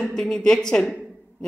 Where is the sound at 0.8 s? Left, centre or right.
Centre.